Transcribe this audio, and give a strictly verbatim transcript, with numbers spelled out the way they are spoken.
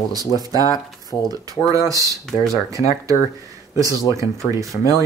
We'll just lift that, fold it toward us. There's our connector. This is looking pretty familiar.